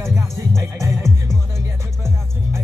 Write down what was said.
까지 모든 게 특별하지.